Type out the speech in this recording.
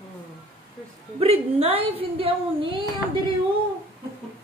Bread knife, hindi ang uni. Ang diri oh.